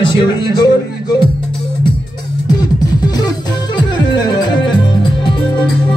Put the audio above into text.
ماشي ويقول.